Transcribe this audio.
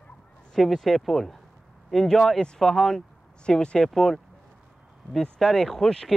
33 پل. اینجا اصفهان 33 پل، بستر خشک.